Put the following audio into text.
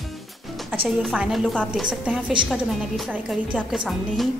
अच्छा, ये final look आप देख सकते हैं फ़िश का जो मैंने अभी फ्राई करी थी आपके सामने ही।